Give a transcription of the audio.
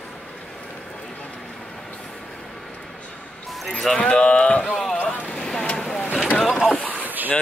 감사합니다.